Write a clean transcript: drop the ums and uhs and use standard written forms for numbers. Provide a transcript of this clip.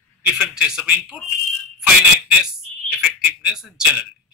Different types of input, finiteness, effectiveness, and generality.